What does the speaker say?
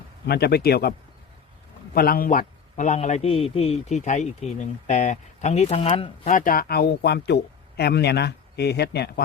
มันจะไปเกี่ยวกับ พลังวัตต์พลังอะไรที่ใช้อีกทีหนึ่งแต่ทั้งนี้ทั้งนั้นถ้าจะเอาความจุแอมป์เนี่ยนะ AH เนี่ย